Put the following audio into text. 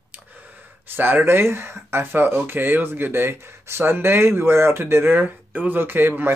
Saturday, I felt okay. It was a good day. Sunday, we went out to dinner. It was okay, but my